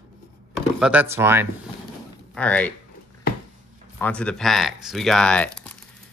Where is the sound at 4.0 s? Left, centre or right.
Centre.